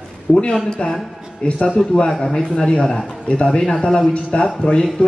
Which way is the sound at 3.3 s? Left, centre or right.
Left.